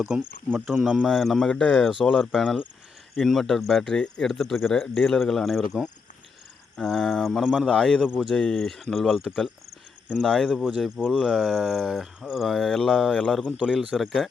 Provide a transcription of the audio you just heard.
மற்றும் நம்மக்கிட்ட solar panel, inverter battery எடுத்துகிட்ருக்கிற டீலர்கள் அனைவருக்கும் மனமார்ந்த ஆயுத பூஜை நல்வாழ்த்துக்கள். இந்த ஆயுத பூஜை போல் எல்லாருக்கும் தொழில் சிறக்க.